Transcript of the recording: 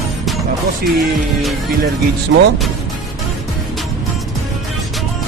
Tapos si feeler gauge mo.